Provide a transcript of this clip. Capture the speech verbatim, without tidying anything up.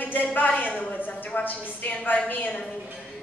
A dead body in the woods after watching Stand By Me, and I mean,